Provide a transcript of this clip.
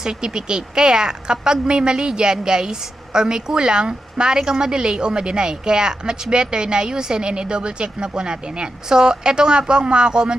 Certificate. Kaya, kapag may mali dyan, guys, or may kulang, maaari kang ma-delay o ma-deny. Kaya, much better na ayusin and i-double check na po natin yan. So, eto nga po ang mga common